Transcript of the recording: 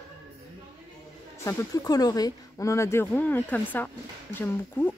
C'est un peu plus coloré. On en a des ronds comme ça. J'aime beaucoup.